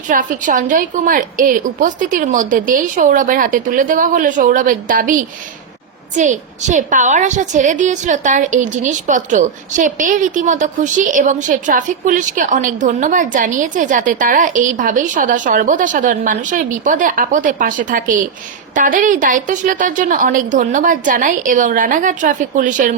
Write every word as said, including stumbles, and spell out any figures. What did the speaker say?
Traffic Sanjay Kumar এর উপস্থিতির মধ্যে দিয়েই সৌরভের হাতে তুলে দেওয়া হলো। সৌরভের দাবি যে সে পাওয়ার আশা ছেড়ে দিয়েছিল তার এই জিনিসপত্র, সে পেয়ে রীতিমতো খুশি এবং সে ট্রাফিক পুলিশকে অনেক ধন্যবাদ জানিয়েছে, যাতে তারা এইভাবেই সদা সর্বদা সাধারণ মানুষের বিপদে আপদে পাশে থাকে। তাদের এই দায়িত্বশীলতার জন্য অনেক ধন্যবাদ জানাই এবং রানাঘাট ট্রাফিক পুলিশের।